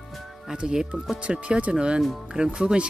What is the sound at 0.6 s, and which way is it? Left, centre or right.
Speech, right.